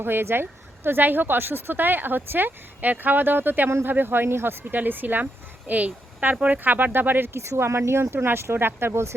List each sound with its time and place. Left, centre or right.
0.0 s speech: right
7.3 s speech: right